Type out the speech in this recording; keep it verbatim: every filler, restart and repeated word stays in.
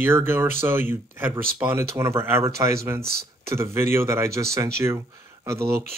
Year ago or so, you had responded to one of our advertisements to the video that I just sent you, uh, the little